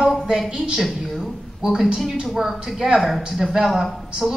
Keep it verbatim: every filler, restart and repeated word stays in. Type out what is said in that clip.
Hope that each of you will continue to work together to develop solutions.